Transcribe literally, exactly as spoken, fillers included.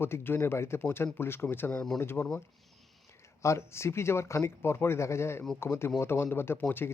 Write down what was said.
প্রতীক জৈনের বাড়িতে পৌঁছান police commissioner Manoj Varma. আর CP যাওয়ার খানিক পরপরই দেখা যায় মুখ্যমন্ত্রী মমতা বন্দ্যোপাধ্যায় পৌঁছে।